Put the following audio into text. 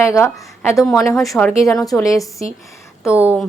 জায়গা, একদম মনে হয় স্বর্গে যেন চলে এসেছি। তো।